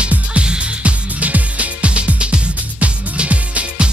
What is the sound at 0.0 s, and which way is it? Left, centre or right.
Music, right.